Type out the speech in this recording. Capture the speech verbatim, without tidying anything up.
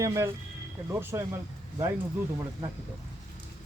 ML કે દોઢસો ML ગાયનું દૂધ મળે તો નાખી દો.